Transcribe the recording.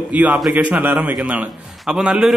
ഈ application alarm വെക്കുന്നതാണ്. അപ്പോൾ നല്ലൊരു